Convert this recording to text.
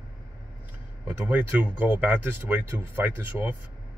But the way to go about this, the way to fight this off,